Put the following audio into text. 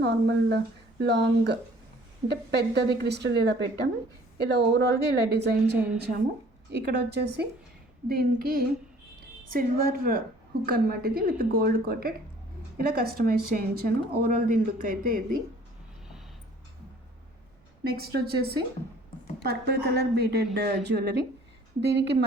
Normal long అంటే పెద్దది crystal ఇలా పెట్టాము. ఇలా ఓవరాల్గా ఇలా డిజైన్ చేయించాము. ఇక్కడ వచ్చేసి దీనికి సిల్వర్ హుక్ అనమాట ఇది, with gold coated. ఇలా కస్టమైజ్ చేయించాను. ఓవరాల్ దీని లుక్ అయితే ఇది. నెక్స్ట్ వచ్చేసి purple colour beaded jewellery. దీనికి.